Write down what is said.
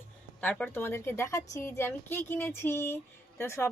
তারপর তোমাদেরকে দেখাচ্ছি যে আমি কি কিনেছি। তো সব।